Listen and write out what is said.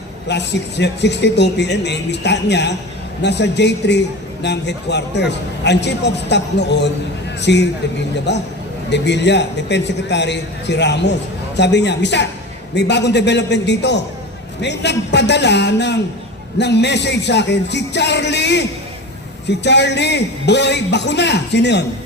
Class 6, 62 PMA, mista niya, nasa J3 ng headquarters. Ang chief of staff noon, si De Villa ba? De Villa, Defense Secretary, si Ramos. Sabi niya, "Mista, may bagong development dito. May nagpadala ng message sa akin, si Charlie Boy Bacuna." Sino yun?